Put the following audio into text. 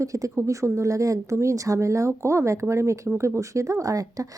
খেতে খুবই সুন্দর লাগে, একদমই ঝামেলাও কম, একেবারে মেখে মুখে বসিয়ে দাও আর একটা।